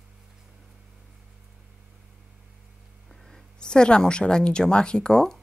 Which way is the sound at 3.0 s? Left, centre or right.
Centre.